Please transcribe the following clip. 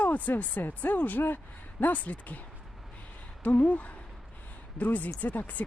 Оце все, це вже наслідки. Тому, друзі, це так цікаво.